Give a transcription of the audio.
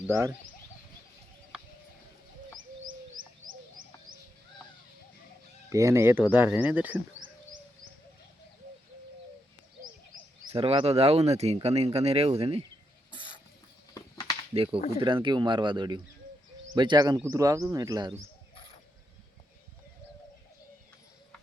દાર એને એ તો વધારે છે ને દર્શન. સરવા તો જાવું નથી, કની કની રહેવું છે ને. દેખો કૂતરાને કેવું મારવા દોડ્યું. બચ્ચા કન કૂતરું આવતું ને એટલે સારું.